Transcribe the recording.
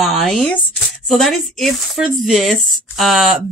Guys, so that is it for this.